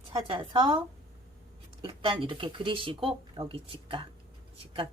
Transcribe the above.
찾아서 일단 이렇게 그리시고 여기 직각.